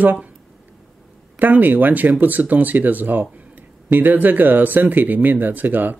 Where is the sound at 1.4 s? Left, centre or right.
Right.